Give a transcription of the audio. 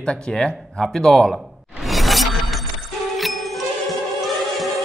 Que é rapidola.